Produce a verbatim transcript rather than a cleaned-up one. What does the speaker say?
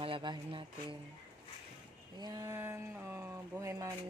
Labahin natin. Ayan, oh, buhay mami.